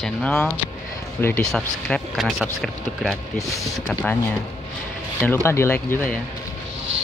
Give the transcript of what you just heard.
Channel. Boleh di subscribe karena subscribe itu gratis katanya. Jangan lupa di like juga ya.